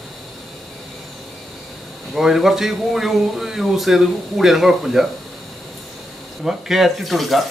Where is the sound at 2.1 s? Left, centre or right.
Centre.